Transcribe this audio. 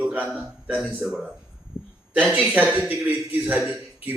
लोकांना त्यांनी जवळ आणलं. त्यांची ख्याती तिकडे इतकी झाली की.